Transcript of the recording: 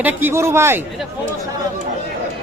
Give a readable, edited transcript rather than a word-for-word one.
এটা কি গরু ভাই?